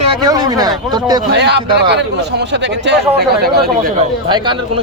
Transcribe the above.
কেউ নিবি না, তোর টেপ ভাই, আপনার কানের কোনো সমস্যা দেখেছেন? ভাই, কানের কোনো।